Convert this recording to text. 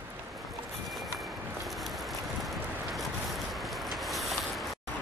(no speech)